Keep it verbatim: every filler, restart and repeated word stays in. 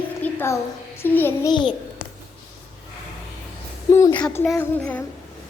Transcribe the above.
พี่เปาที่เรียนเลข นู่นครับหน้าห้องน้ำ